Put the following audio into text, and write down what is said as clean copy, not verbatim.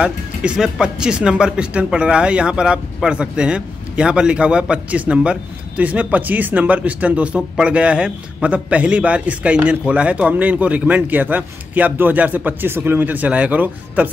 इसमें 25 number piston पड़ रहा है, यहाँ पर आप पढ़ सकते हैं, यहाँ पर लिखा हुआ है 25 नंबर। तो इसमें 25 नंबर पिस्टन दोस्तों पड़ गया है, मतलब पहली बार इसका इंजन खोला है। तो हमने इनको रिकमेंड किया था कि आप 2000 से 2500 किलोमीटर चलाया करो, तब।